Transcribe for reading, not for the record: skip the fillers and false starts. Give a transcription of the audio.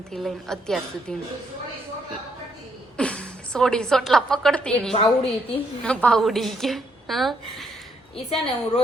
થી લઈને અત્યાર સુધી સોડી સોટલા પકડતી નહીં. એક ભાવડી હતી. ભાવડી કે હા. ઈ છે ને હું રોજ.